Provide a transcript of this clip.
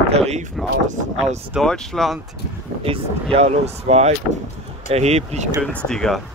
Tarifen aus Deutschland ist Yallo Swipe erheblich günstiger.